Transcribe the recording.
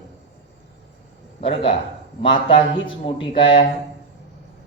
बरं का, माता हीच मोठी काय आहे?